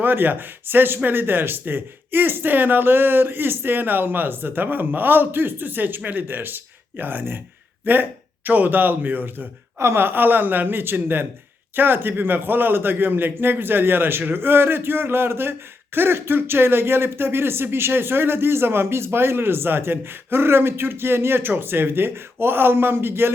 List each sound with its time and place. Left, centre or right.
0.0 s speech: right
9.7 s speech: right